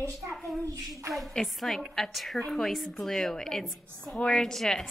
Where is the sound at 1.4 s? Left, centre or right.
Centre.